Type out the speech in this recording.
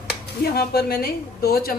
यहाँ पर मैंने 2 चम्मच।